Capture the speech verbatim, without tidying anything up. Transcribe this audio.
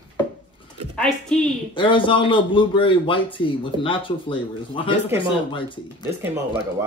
Iced tea. Arizona blueberry white tea with natural flavors. one hundred percent white tea. This came out like a while.